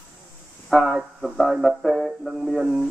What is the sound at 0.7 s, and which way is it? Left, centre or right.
Speech, centre.